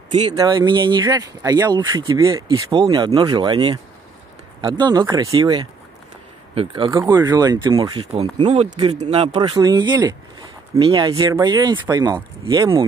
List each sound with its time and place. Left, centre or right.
0.1 s speech: centre